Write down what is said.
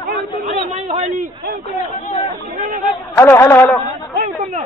Hello hello hello.